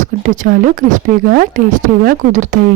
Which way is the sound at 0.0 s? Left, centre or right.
Right.